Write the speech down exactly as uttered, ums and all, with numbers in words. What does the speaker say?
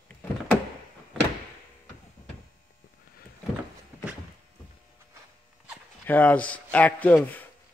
Has active.